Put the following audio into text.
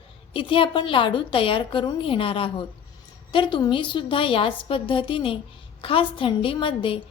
इथे आपण लाडू तयार करून घेणार आहोत. तर तुम्ही सुद्धा याच पद्धतीने खास थंडीमध्ये.